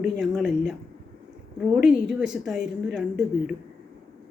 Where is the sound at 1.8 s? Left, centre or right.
Centre.